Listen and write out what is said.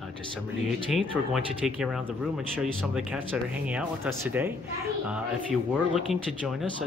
December the 18th. We're going to take you around the room and show you some of the cats that are hanging out with us today. If you were looking to join us,